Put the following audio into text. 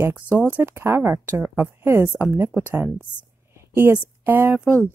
Exalted character of His omnipotence. He is ever.